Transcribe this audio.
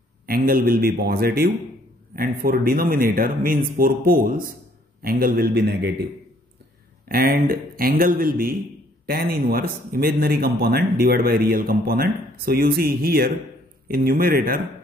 angle will be positive, and for denominator, means for poles, angle will be negative. And angle will be tan inverse imaginary component divided by real component. So you see here in numerator,